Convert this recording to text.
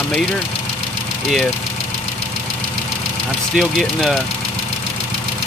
Meter. If I'm still getting a